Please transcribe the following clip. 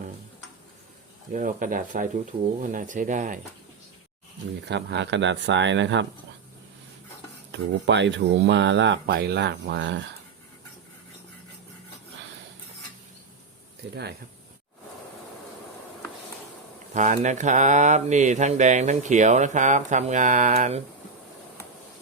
เดี๋ยวเอากระดาษทรายถูๆก็น่าใช้ได้ นี่ครับหากระดาษทรายนะครับ ถูไปถูมาลากไปลากมา ใช้ได้ครับ ผ่านนะครับ นี่ทั้งแดงทั้งเขียวนะครับทำงาน